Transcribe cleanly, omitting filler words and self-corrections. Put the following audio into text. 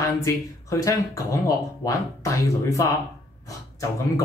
節去聽港樂玩帝女花，哇！就咁。